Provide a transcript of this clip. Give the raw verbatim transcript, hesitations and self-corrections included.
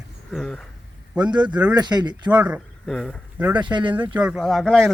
ಹಾಂ. ಒಂದು ದ್ರವಿಡ ಶೈಲಿ, ಚೋಳರು. ಹಾಂ. ದ್ರವಿಡ ಶೈಲಿ ಅಂದರೆ ಚೋಳರು, ಅದು ಅಗಲ ಇರುತ್ತೆ.